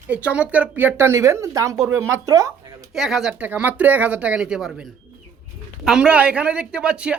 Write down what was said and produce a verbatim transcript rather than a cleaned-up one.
এই চমৎকার পিয়ারটা নেবেন, দাম পড়বে মাত্র এক হাজার টাকা, মাত্র এক হাজার টাকা নিতে পারবেন। আমরা এখানে দেখতে পাচ্ছি।